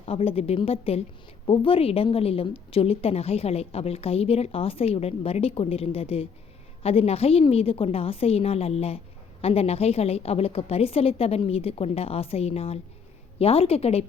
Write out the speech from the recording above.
அவளது பிம்பத்தில் ஒவ்வொரு இடங்களிலும் ஜொலித்த நகைகளை அவள் கைவிரல் ஆசையுடன் வருடிக் கொண்டிருந்தது. அது நகையின் மீது கொண்ட ஆசையினால் அல்ல, அந்த நகைகளை அவளுக்கு பரிசளித்தவன் மீது கொண்ட ஆசையினால். யாருக்கு கிடைப்பது?